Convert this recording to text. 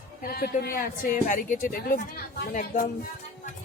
এখানে পেটুনিয়া আছে, ভ্যারিগেটেড, এগুলো মানে একদম।